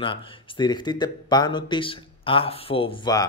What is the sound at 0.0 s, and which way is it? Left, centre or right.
Speech, centre.